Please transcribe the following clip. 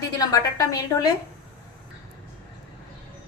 দিয়ে দিলাম বাটারটা মেল্ট হলে।